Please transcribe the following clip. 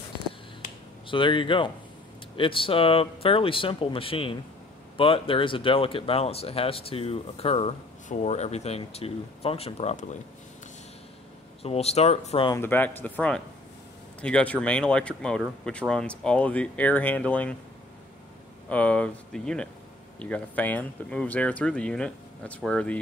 So there you go. It's a fairly simple machine, but there is a delicate balance that has to occur for everything to function properly. So we'll start from the back to the front. You got your main electric motor, which runs all of the air handling of the unit. You got a fan that moves air through the unit. That's where the